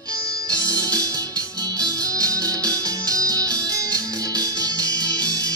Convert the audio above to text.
(no speech)